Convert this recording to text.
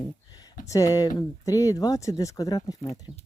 Це 3,20 десь квадратних метрів.